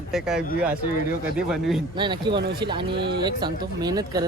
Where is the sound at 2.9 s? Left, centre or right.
Right.